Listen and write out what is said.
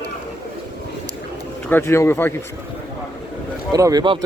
Czekajcie, nie mogę fajki. Panowie, mam.